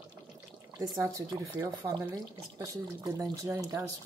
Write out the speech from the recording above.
This is how to do it for your family, especially the Nigerian diaspora.